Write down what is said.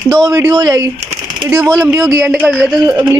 दो वीडियो हो जाएगी, वीडियो बहुत लंबी होगी, एंड कर लेते हैं अगली।